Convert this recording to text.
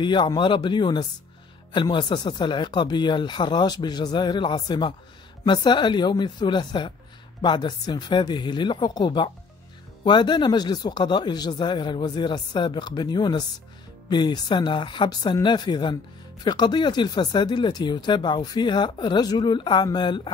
عمارة بن يونس المؤسسة العقابية الحراش بالجزائر العاصمة مساء اليوم الثلاثاء بعد استنفاذه للعقوبة. وأدان مجلس قضاء الجزائر الوزير السابق بن يونس بسنة حبسا نافذا في قضية الفساد التي يتابع فيها رجل الأعمال.